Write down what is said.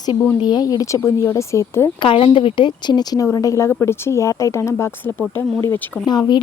பூந்தியை இடித்த பூந்தியோடு சேர்த்து கலந்து விட்டு சின்ன சின்ன உருண்டைகளாக பிடிச்சி ஏர்டைட்டான பாக்ஸில் போட்டு மூடி வச்சுக்கணும். நான்.